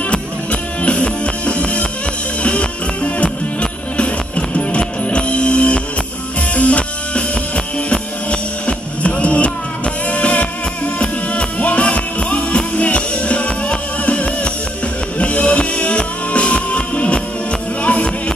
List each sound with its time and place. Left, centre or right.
0.1 s music: left